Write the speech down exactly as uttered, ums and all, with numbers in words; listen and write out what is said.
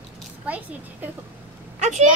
Spicy too. Actually.